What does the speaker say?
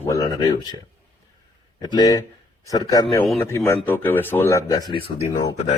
વલણ રહ્યું છે. એટલે સરકારને હું નથી માનતો કે હવે 100 લાખ ગાંસડી સુધીનો કદાચ.